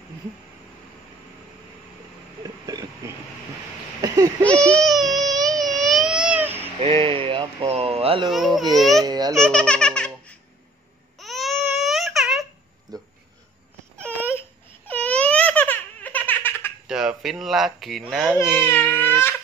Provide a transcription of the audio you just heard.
Apa? Halo, piye? Halo. Loh. Davin lagi nangis.